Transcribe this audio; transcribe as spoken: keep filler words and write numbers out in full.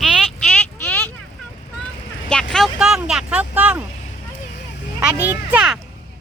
แอะแอะแอะ อยากเข้ากล้อง อยากเข้ากล้อง สวัสดีจ้ะ